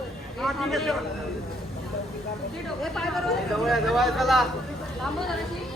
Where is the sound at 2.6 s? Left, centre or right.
Centre.